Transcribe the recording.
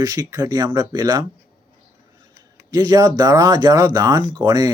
শিক্ষাটি আমরা পেলাম যে যারা দান করেন।